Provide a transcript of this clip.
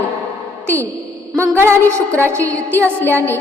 3. मंगळ आणि शुक्राची युती असल्याने.